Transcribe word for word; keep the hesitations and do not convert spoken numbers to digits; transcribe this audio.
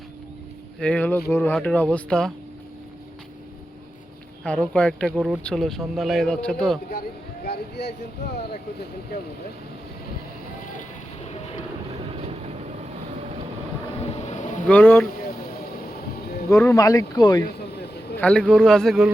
এই হলো গরু হাটের অবস্থা। আরো কয়েকটা গরু উঠছিল, সন্ধ্যা লাগে যাচ্ছে তো। গাড়ি গাড়ি দিয়ে আইছেন তো আর এক কইতেছেন কেমন? গরুর গরুর মালিক কই? খালি গরু আছে, গরু।